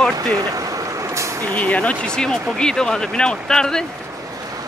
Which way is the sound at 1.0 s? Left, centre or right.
Right.